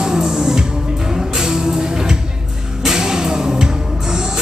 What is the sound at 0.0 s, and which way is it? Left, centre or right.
Music, centre.